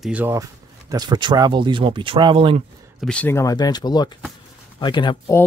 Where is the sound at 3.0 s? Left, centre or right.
Centre.